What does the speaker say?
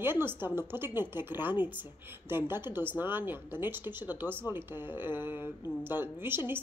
Jednostavno podignete granice, da im date do znanja, da nećete više da dozvolite, da više niste.